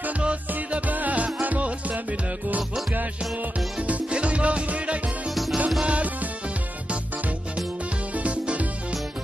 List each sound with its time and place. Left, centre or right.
0.7 s music: right
3.8 s music: right
5.3 s music: centre
5.9 s music: right
8.2 s music: right